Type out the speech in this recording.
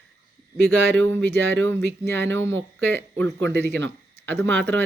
വികാരവും വിചാരവും വിജ്ഞാനവും ഒക്കെ ഉൾക്കൊണ്ടിരിക്കണം. അതുമാത്രമല്ല.